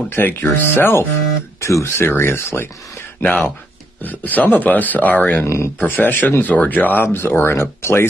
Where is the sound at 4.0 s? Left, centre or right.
Left.